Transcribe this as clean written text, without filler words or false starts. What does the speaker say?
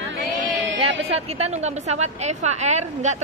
Ya, pesawat kita nunggang pesawat Eva Air, nggak.